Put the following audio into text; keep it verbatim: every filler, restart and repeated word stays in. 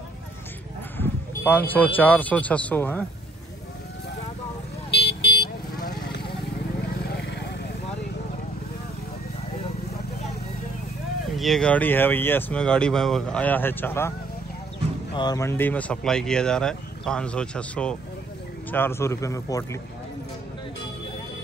पाँच सौ, चार सौ, छः सौ है। ये गाड़ी है भैया, इसमें गाड़ी में आया है चारा और मंडी में सप्लाई किया जा रहा है। पाँच सौ, छः सौ, चार सौ रुपये में पोटली।